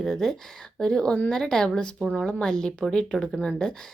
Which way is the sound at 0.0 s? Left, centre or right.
Centre.